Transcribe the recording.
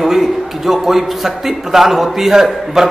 हुई कि जो कोई शक्ति प्रदान होती है।